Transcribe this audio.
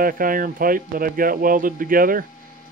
Iron pipe that I've got welded together.